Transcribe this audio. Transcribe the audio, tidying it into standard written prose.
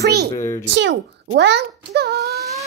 3, 2, 1, go!